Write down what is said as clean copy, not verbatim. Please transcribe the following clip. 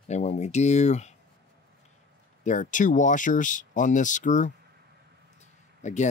And when we do, there are two washers on this screw. Again,